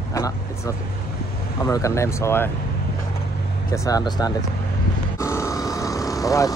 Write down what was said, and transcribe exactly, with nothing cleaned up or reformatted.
And uh, it's not American name, so I guess I understand it. Alright.